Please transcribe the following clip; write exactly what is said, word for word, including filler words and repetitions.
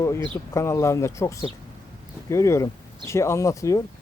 YouTube kanallarında çok sık görüyorum. Bir şey anlatılıyor.